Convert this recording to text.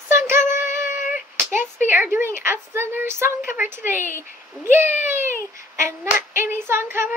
Song cover! Yes, we are doing another song cover today! Yay! And not any song cover.